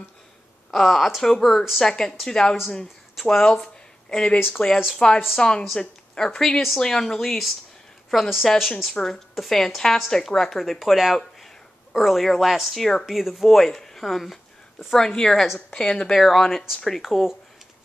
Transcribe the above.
October 2nd, 2012, and it basically has 5 songs that are previously unreleased from the sessions for the fantastic record they put out earlier last year, Be the Void. The front here has a panda bear on it. It's pretty cool.